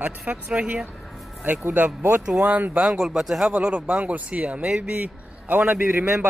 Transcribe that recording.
Artifacts right here. I could have bought one bangle, but I have a lot of bangles here. Maybe I want to be remembered.